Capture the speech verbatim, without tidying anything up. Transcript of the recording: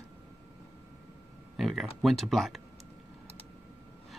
There we go, went to black.